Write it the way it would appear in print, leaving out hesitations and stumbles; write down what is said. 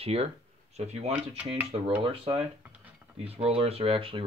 Here. So if you want to change the roller side, these rollers are actually